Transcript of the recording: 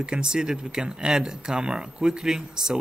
We can see that we can add a camera quickly, so